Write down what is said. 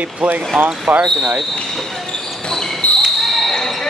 Playing on fire tonight.